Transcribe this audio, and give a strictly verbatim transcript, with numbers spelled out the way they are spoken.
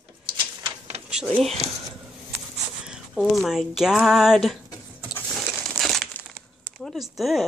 Actually, oh my god. What is this?